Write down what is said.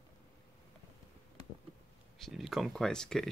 She's become quite skittish.